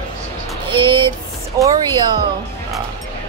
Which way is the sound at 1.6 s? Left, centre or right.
Centre.